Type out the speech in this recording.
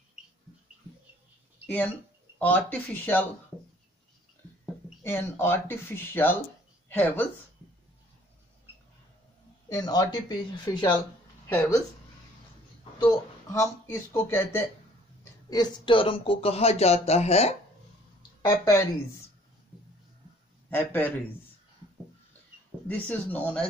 In artificial hives, in artificial hives, तो हम इसको कहते हैं, इस टर्म को कहा जाता है apiaries, apiaries. This is known as